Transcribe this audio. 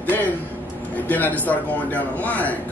Then I just started going down the line.